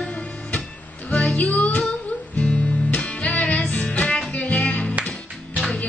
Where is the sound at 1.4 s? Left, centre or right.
Left.